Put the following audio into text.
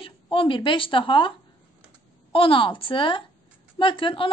11, 5 daha 16. Bakın.